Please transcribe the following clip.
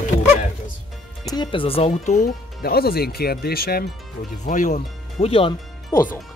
Szép ez az autó, de az az én kérdésem, hogy vajon hogyan mozog?